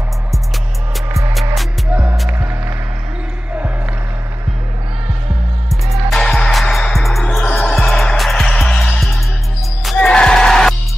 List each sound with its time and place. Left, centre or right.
2.2 s music: right
6.1 s music: centre
6.9 s music: centre